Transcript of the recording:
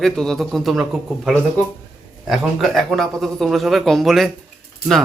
তো ততক্ষণ তোমরা খুব খুব ভালো থেকো। এখন আপাতত তোমরা সবাই কম্বলে না।